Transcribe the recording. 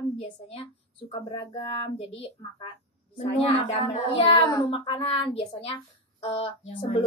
Biasanya suka beragam, jadi makan misalnya ada menu, ya, menu makanan biasanya sebelum.